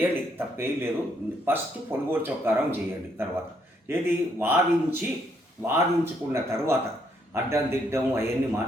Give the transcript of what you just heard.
చేయండి, తప్పేం లేదు. ఫస్ట్ పొనుగోటి చొక్కారావు చేయండి. తర్వాత ఏది వాదించుకున్న తర్వాత అడ్డం దిడ్డం అవన్నీ.